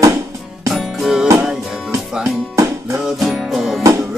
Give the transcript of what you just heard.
How could I ever find love of your